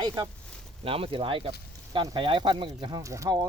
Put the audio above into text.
ครับ หนามมันสิหลายครับ การขยายพันธุ์มันก็เฮาเอา